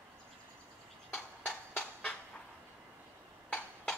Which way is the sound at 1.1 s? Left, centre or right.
Centre.